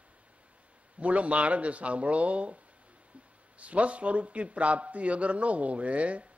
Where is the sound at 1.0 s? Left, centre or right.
Right.